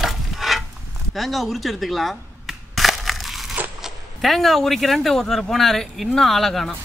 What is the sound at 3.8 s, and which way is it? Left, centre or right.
Speech, centre.